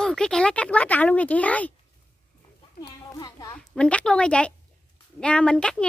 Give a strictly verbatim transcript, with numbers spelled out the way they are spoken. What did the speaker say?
Cái cây lá cách quá trời luôn kìa chị ơi. Cắt ngang luôn hả? Mình cắt luôn đi chị. À, mình cắt ngang.